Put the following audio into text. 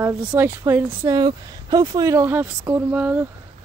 I just like to play in the snow. Hopefully we don't have school tomorrow.